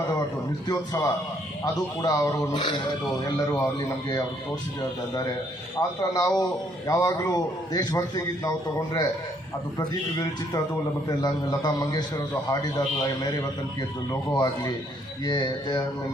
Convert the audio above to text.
ಅವರದ್ದು ನೃತ್ಯೋತ್ಸವ, ಅದು ಕೂಡ ಅವರು ಇದು ಎಲ್ಲರೂ ಅಲ್ಲಿ ನಮಗೆ ಅವರು ತೋರಿಸಿದ್ದಾರೆ. ಆ ಥರ ನಾವು ಯಾವಾಗಲೂ ದೇಶಭಕ್ತಿ ಗೀತೆ ನಾವು ತೊಗೊಂಡ್ರೆ ಅದು ಪ್ರದೀಪ್ ವಿರಚಿತದು ಮತ್ತು ಲತಾ ಮಂಗೇಶ್ಕರ್ ಅವ್ರದ್ದು ಹಾಡಿದ ಮೇರೆ ವತನ್ ಕೆ ಲೋಗೋ ಆಗಲಿ.